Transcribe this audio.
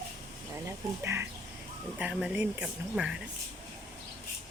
มาแล้วคุณตา คุณตามาเล่นกับน้องหมาแล้ว